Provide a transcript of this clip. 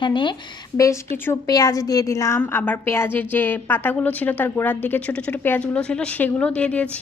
এখানে বেশ কিছু পেঁয়াজ দিয়ে দিলাম, আবার পেঁয়াজের যে পাতাগুলো ছিল তার গোড়ার দিকে ছোট ছোট পেঁয়াজগুলো ছিল সেগুলো দিয়ে দিয়েছি।